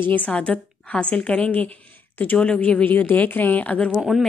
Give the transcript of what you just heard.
ये सादत हासिल करेंगे। तो जो लोग ये वीडियो देख रहे हैं, अगर वो उनमें।